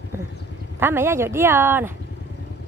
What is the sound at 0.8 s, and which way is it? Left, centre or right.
Speech, centre.